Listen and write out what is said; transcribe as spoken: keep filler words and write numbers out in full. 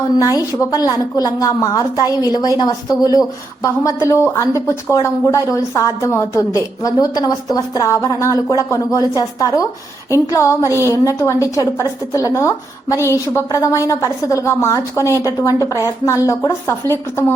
ఉన్నాయి. శుభ పనులు అనుకూలంగా మారుతాయి. విలువైన వస్తువులు, బహుమతులు అందిపుచ్చుకోవడం కూడా ఈరోజు సాధ్యమవుతుంది. నూతన వస్తు వస్త్ర ఆభరణాలు కూడా కొనుగోలు చేస్తారు. ఇంట్లో మరి ఉన్నటువంటి చెడు పరిస్థితులను మరి శుభప్రదమైన పరిస్థితులుగా మార్చుకునేటటువంటి ప్రయత్నాల్లో కూడా సఫలీకృతం.